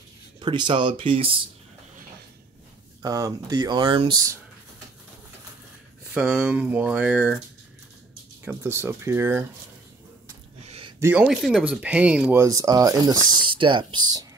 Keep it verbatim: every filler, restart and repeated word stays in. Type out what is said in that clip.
Pretty solid piece. Um, the arms, foam, wire. Got this up here. The only thing that was a pain was uh, in the steps.